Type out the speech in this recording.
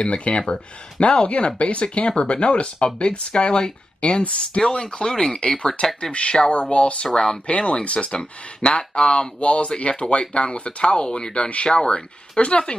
In the camper. Now, again, a basic camper, but notice a big skylight and still including a protective shower wall surround paneling system. Not walls that you have to wipe down with a towel when you're done showering. There's nothing